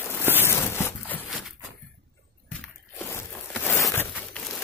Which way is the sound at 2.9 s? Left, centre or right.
Centre.